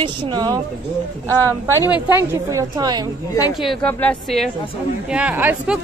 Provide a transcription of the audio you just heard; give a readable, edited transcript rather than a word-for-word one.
But anyway, thank you for your time. Thank you. God bless you. Yeah, I spoke.